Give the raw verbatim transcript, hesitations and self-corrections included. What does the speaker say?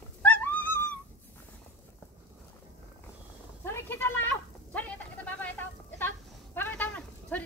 छोरी खिच ल आऊ। छोरी यता यता बाबा यता आऊ, यता आऊ। बाबा यता आउन। छोरी।